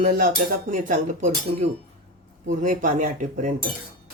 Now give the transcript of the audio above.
न लावताच आपण हे चांगलं परतून घेऊ पूर्ण हे पाणी आटेपर्यंत.